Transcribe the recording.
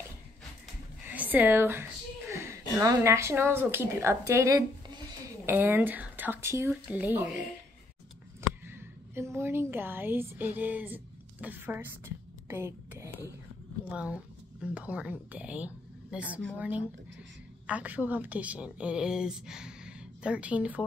So, Long Nationals will keep you updated and talk to you later. Good morning, guys. It is the first big day, well, important day. This morning, actual competition. It is 13:40.